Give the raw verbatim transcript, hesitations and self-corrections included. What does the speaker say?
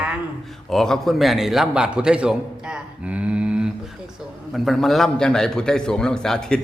ง อ๋อครับคุณแม่นี่ลำบาดพุทธไทยสงฆ์ จ้า อืม พุทธสงฆ์ มันมันมันล่ำจังไหนพุทธไทยสงฆ์ลองสาธิต